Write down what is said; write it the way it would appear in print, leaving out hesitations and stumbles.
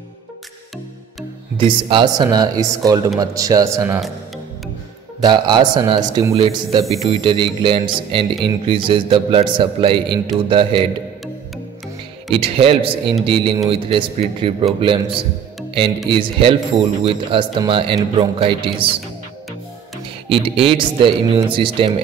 This asana is called Matsyasana. The asana stimulates the pituitary glands and increases the blood supply into the head. It helps in dealing with respiratory problems and is helpful with asthma and bronchitis. It aids the immune system.